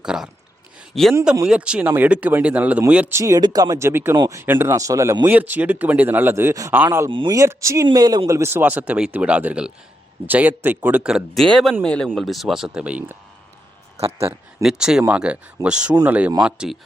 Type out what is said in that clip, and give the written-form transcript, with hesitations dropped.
இருக்கிறார். எந்த முயற்சியை நம்ம எடுக்க வேண்டியது நல்லது. முயற்சி எடுக்காம ஜெபிக்கணும் என்று நான் சொல்லலை. முயற்சி எடுக்க வேண்டியது நல்லது. ஆனால் முயற்சியின் மேலே உங்கள் விசுவாசத்தை வைத்து விடாதீர்கள். ஜெயத்தை கொடுக்கிற தேவன் மேலே உங்கள் விசுவாசத்தை வையுங்கள். கர்த்தர் நிச்சயமாக உங்கள் சூழ்நிலையை மாற்றி.